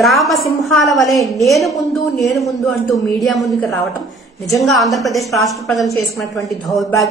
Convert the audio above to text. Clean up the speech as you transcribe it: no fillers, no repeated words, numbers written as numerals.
గ్రామ సింహాల వలె నేను ముందు నేను ముందు అంటూ మీడియా ముందుకు రావటం నిజంగా ఆంధ్రప్రదేశ్ రాష్ట్ర ప్రజలు చేసుకున్నటువంటి దౌర్భాగ్యం.